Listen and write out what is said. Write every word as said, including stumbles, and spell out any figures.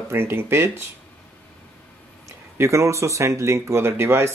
Printing page. You can also send link to other devices.